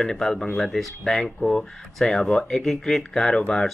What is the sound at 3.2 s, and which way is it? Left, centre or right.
Speech, centre.